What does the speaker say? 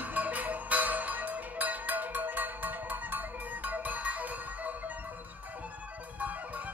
(no speech)